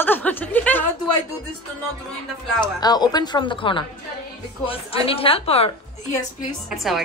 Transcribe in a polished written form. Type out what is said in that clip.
How do I do this to not ruin the flower? Open from the corner. Because do you need help or? Yes, please. That's our